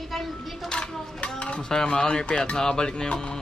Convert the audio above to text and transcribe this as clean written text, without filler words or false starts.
Dito ka, Chloe, oh. Masaya mga kanoypi at nakabalik na yung